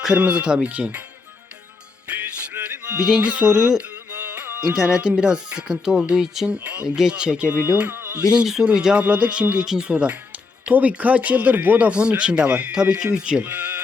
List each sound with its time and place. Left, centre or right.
0.1 s speech: right
2.0 s music: right
3.2 s speech: right
3.8 s music: right
4.6 s speech: centre
6.6 s speech: right
6.8 s speech: centre
7.9 s a sound: right
8.4 s speech: centre
9.0 s speech: right